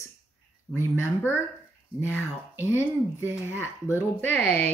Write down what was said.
Remember? Now in that little bag,